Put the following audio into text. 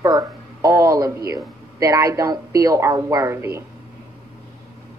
For all of you that I don't feel are worthy.